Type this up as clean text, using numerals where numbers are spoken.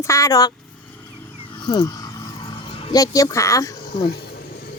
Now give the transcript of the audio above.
ท่าดอก ยายเจ็บขา